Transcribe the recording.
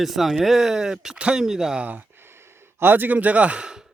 일상의 피터입니다. 지금 제가